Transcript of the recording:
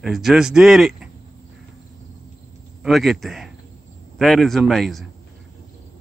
It just did it. Look at that. That is amazing.